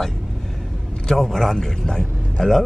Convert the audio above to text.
Top 100 now. Hello?